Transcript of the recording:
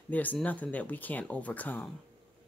There's nothing that we can't overcome.